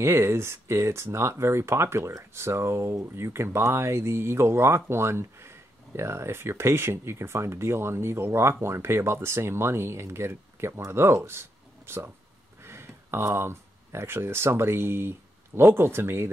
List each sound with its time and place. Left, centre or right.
0.0 s speech: right